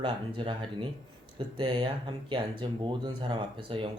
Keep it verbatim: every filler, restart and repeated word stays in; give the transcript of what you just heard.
앉으라 하리니 그때야 함께 앉은 모든 사람 앞에서.